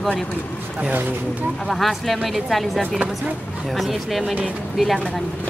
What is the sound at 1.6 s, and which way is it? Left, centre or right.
Speech, centre.